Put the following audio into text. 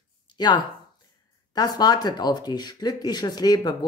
Ja, das wartet auf dich. Glückliches Leben.